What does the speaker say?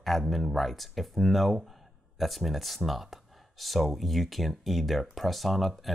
admin rights. If no, that's mean it's not. So you can either press on it.